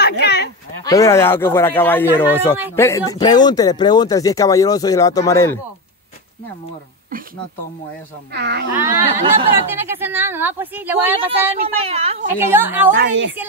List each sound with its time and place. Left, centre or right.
0.2 s a sound: left
0.8 s speech: centre
8.3 s speech: right
8.7 s a woman's voice: centre
11.6 s a woman's voice: right
12.4 s a woman's voice: centre
12.9 s speech: right